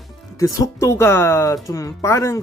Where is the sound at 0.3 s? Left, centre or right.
Centre.